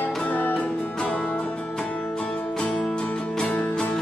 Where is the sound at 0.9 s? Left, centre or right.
Left.